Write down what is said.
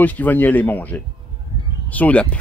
Qui va venir les manger. So, la